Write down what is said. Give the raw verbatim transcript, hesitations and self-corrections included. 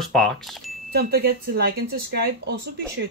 Box. Don't forget to like and subscribe. Also be sure